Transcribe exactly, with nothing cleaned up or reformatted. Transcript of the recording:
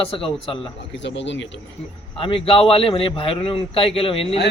असं का उचलला? बाकीचं बघून घेतो मी. आम्ही गाववाले म्हणे बाहेरून येऊन काय केलं यांनी?